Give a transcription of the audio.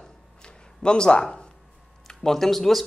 Vamos lá. Bom, temos duas